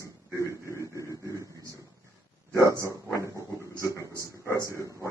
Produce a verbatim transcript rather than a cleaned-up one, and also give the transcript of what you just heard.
дев'ять дев'ять дев'ять дев'ять вісім. Для зарахування по коду бюджетної класифікації.